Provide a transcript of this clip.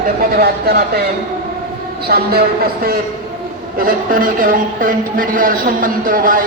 প্রতিবাদ জানাতে সামনে উপস্থিত ইলেকট্রনিক এবং প্রিন্ট মিডিয়ার সম্মানিত ভাই।